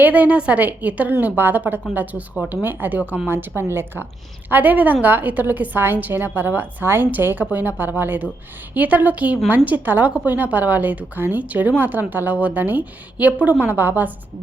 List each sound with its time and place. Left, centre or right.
0.0 s a woman's voice: right